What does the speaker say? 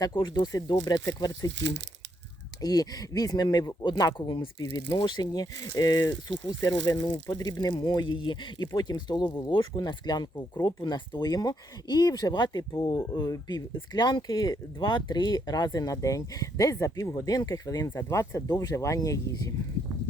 Також досить добре, це кверцетин. І візьмемо ми в однаковому співвідношенні суху сировину, подрібнемо її, і потім столову ложку на склянку укропу настоїмо і вживати по пів склянки 2-3 рази на день, десь за півгодинки, хвилин за 20 до вживання їжі.